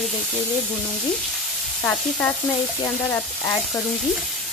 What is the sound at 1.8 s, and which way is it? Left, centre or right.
Frying, centre.